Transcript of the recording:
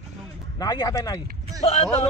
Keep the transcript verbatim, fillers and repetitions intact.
नागी हात नागी।